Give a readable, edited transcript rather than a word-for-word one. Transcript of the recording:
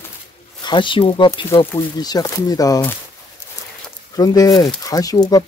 가시오가피가 보이기 시작합니다. 그런데 가시오가피